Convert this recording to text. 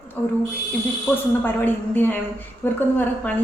ഒരു ഈ big boss എന്ന പരിപാടി എന്തിനാണ്? ഇവർക്കൊന്നും വേറെ പണി.